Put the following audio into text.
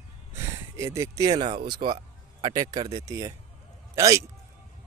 ये देखती है ना, उसको अटैक कर देती है।